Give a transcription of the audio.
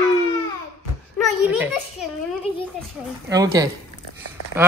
No, you need the string. You need to use the string. Okay.